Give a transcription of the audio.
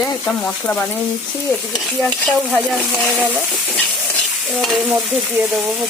একটা মশলা বানিয়ে নিচ্ছি। এদিকে পেঁয়াজটাও ভাজা হয়ে গেল। এবার এর মধ্যে দিয়ে দেবো।